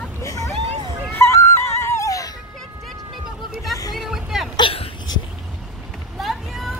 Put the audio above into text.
Hi! The kids ditched me, but we'll be back later with them. Love you.